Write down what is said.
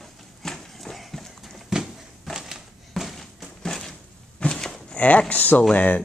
Excellent.